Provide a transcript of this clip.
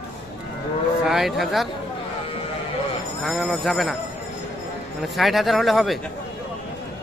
60,000 ভাঙানো যাবে না, মানে 60,000 হলে হবে।